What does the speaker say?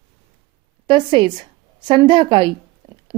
तसेच संध्याकाळी.